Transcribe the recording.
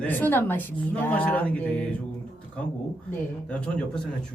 순한 맛입니다. 순한 맛이라는 게 네. 되게 조금 독특하고 네. 전 옆에서 그냥.